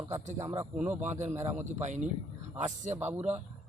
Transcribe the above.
সরকার থেকে আমরা কোনো বাঁধের মেরামতি পাইনি। আসছে বাবুরা।